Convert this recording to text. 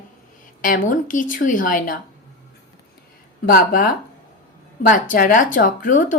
এমন কিছুই হয় না। বাবা, বাচ্চারা চক্র।